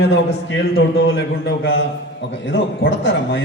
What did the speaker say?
మీద ఒక స్కేల్ తోటో లేకుంటే ఒక ఏదో కొడతారమ్మా.